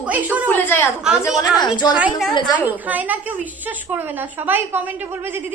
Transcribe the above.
কিন্তু ফুলে যায় এতটা, ওই যে বলে না জল খেলে ফুলে যায় ওরকম। আমি খাই না, কেউ বিশ্বাস করবে না, সবাই কমেন্টে বলবে যে দিদি।